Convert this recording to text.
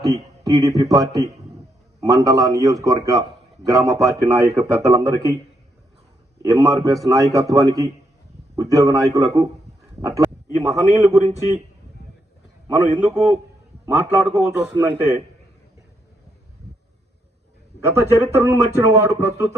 TDP party మండల, నియోజకవర్గ, గ్రామ పార్టీ నాయక పెద్దలందరికీ, ఎంఆర్పిఎస్ నాయకత్వానికి, ఉద్యోగ నాయకులకు, అట్లా ఈ మహనీయుల గురించి మనం ఎందుకు మాట్లాడుకోవాల్సి వస్తుందంటే, గత చరిత్రను మర్చిన వాడు ప్రస్తుత.